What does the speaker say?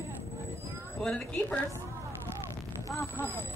One of the keepers.